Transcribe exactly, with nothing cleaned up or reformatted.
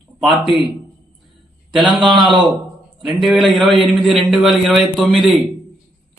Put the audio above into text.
Party తెలంగాణలో రెండు వేల ఇరవై ఎనిమిది, రెండు వేల ఇరవై తొమ్మిది.